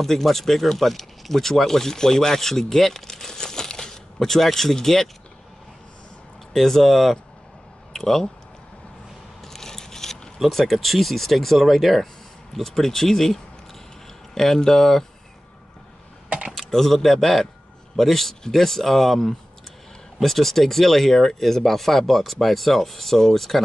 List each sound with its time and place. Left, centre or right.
0.0 s speech: centre
6.5 s speech: centre
9.4 s biting: centre
10.4 s speech: centre
16.3 s computer keyboard: right
16.5 s speech: centre